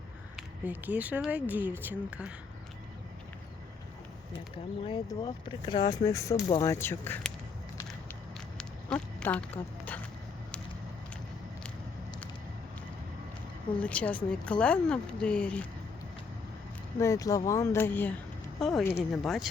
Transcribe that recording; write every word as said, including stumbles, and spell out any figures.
в якій живе дівчинка, яка має двох прекрасних собачок. От так от. Величезний клен на подвір'ї. Навіть лаванда є. О, я її не бачила.